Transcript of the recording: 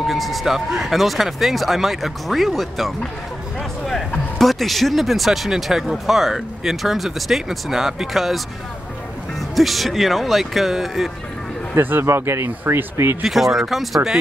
And stuff, and those kind of things, I might agree with them, but they shouldn't have been such an integral part in terms of the statements in that, because, you know, like, this is about getting free speech. Because when it comes to